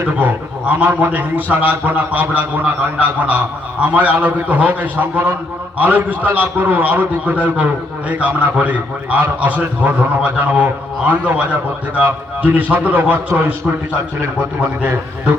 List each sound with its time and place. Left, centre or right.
0.0 s a man's voice: right